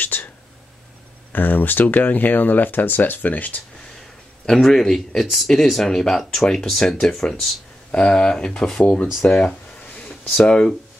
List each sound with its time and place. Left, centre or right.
0.0 s whispering: left
1.3 s speech: left
4.5 s speech: centre
7.9 s speech: left
9.2 s speech: centre